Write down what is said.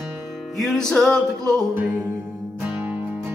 You deserve the glory.